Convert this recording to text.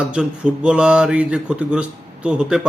পাঁচজন ফুটবলারই যে ক্ষতিগ্রস্ত হতে।